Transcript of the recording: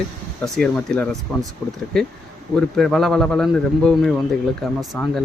ரசிகர் மத்தியில் ரெஸ்பான்ஸ் கொடுத்துருக்கு. ஒரு வள வள வளன்னு ரொம்பவுமே வந்து இழுக்காமல் சாங்.